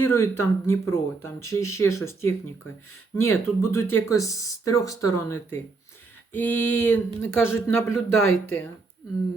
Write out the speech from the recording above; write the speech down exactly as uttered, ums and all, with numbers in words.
Там Дніпро, там, чи ще щось технікою. Ні, тут будуть якось з трьох сторон іти. І кажуть, наблюдайте. М,